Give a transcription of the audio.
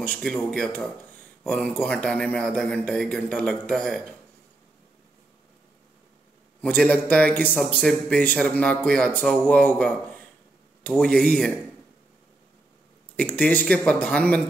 मुश्किल हो गया था और उनको हटाने में आधा घंटा एक घंटा लगता है। मुझे लगता है कि सबसे बेशर्मनाक कोई हादसा हुआ होगा तो वो यही है। एक देश के प्रधानमंत्री।